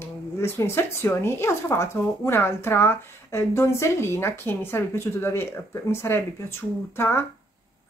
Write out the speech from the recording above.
Le sue inserzioni e ho trovato un'altra donzellina che mi sarebbe piaciuta.